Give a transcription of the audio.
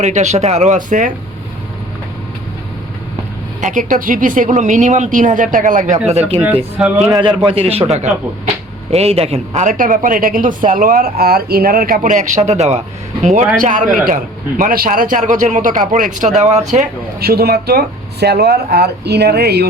এটার সাথে আরও আছে এক একটা থ্রি পিস, এগুলো মিনিমাম 3000 টাকা লাগবে আপনাদের কিনতে, 3000-3500 টাকা। এই দেখেন আরেকটা ব্যাপার, এটা কিন্তু সালোয়ার আর ইনারের কাপড় একসাথে দেওয়া, মোট 4 মিটার, মানে 4.5 গজের মতো কাপড় এক্সট্রা দেওয়া আছে, শুধুমাত্র সালোয়ার আর ইনারে ইউজ।